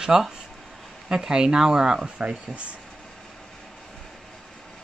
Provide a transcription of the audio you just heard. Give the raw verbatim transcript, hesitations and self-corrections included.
Off. Okay, now we're out of focus.